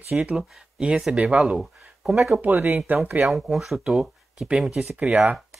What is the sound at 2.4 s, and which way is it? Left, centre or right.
Speech, right.